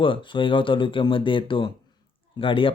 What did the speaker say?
व सोयगाव तालुक्यामध्ये येतो. गाडी.